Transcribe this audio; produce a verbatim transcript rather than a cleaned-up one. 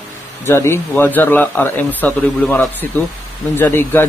Jadi wajarlah R M seribu lima ratus itu menjadi gaji.